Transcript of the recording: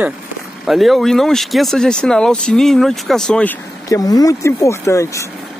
Valeu? E não esqueça de assinalar o sininho de notificações, que é muito importante.